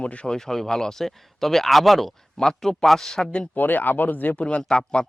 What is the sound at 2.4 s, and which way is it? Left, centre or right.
Speech, centre.